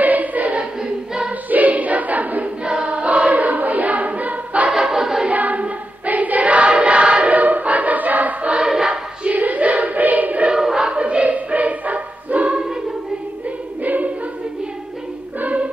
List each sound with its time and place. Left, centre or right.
0.0 s choir: right
0.7 s choir: centre
1.5 s choir: right
2.6 s choir: right
4.7 s choir: centre
5.3 s choir: right
8.5 s choir: centre
9.2 s choir: right
10.5 s choir: centre
11.0 s a sound: right
13.8 s choir: right
15.4 s music: right